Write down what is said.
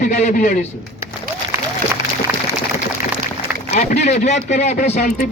આવતીકાલે બી લડીશું. આપણી રજૂઆત કરો, આપણે શાંતિ.